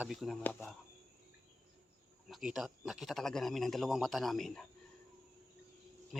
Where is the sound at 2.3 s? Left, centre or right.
Centre.